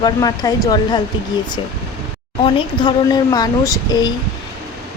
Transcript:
মাথায় জল ঢালতে গিয়েছে। অনেক ধরনের মানুষ এই।